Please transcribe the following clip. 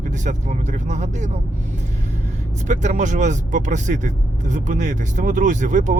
50 км на годину. Інспектор може вас попросити зупинитись. Тому, друзі, ви повинні.